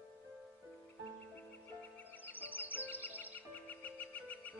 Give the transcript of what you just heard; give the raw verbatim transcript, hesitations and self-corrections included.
(no speech)